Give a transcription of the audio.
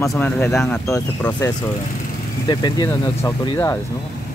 Más o menos le dan a todo este proceso. Dependiendo de nuestras autoridades, ¿no?